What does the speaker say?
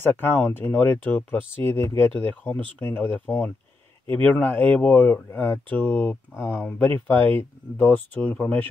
Account in order to proceed and get to the home screen of the phone. If you're not able to verify those two information.